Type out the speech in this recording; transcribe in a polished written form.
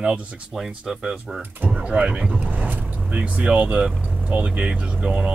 And I'll just explain stuff as we're driving. But you can see all the gauges going on.